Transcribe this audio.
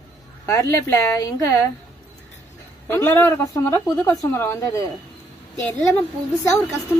வரல பிள்ள. எங்க ரெகுலரா ஒரு கஸ்டமரா புது கஸ்டமரா வந்தது? தெரியலம்மா, புதுசா ஒரு கஸ்டமர்.